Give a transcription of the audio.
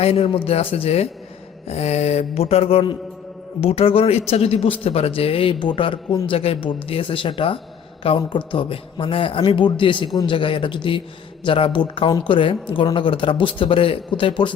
আইনের মধ্যে আছে যে ভোটারগণের ইচ্ছা যদি বুঝতে পারে যে এই ভোটার কোন জায়গায় ভোট দিয়েছে সেটা কাউন্ট করতে হবে। মানে আমি ভোট দিয়েছি কোন জায়গায়, এটা যদি যারা ভোট কাউন্ট করে গণনা করে তারা বুঝতে পারে কোথায় পড়ছে।